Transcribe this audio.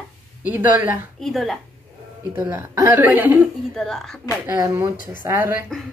Ídola. Ídola. Ídola. Arre. Bueno, ídola. Bueno. Muchos, arre.